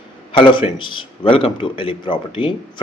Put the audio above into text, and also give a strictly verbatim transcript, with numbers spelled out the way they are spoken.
Hello friends, welcome to Eli Property.